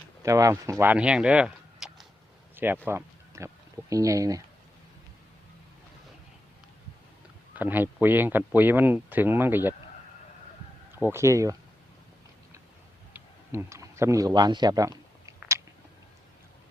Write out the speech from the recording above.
แต่ว่าหวานแฮงเด้อ แซ่บพร้อมครับ พวกใหญ่ๆ นี่ คันให้ปุ๋ย คันปุ๋ยมันถึงมันก็อยากโอเคอยู่ ส่ำนี้ก็หวานแซ่บแล้ว